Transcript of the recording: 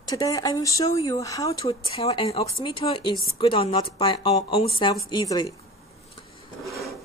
Today I will show you how to tell an oximeter is good or not by our own selves easily.